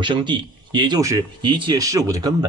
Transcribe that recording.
生地，也就是一切事物的根本。